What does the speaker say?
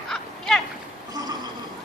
Here.